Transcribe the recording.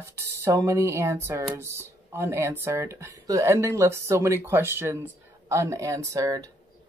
So many answers unanswered. The ending left so many questions unanswered.